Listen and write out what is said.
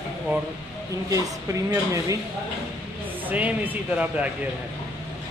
और इनके इस प्रीमियर में भी सेम इसी तरह बैक गियर है।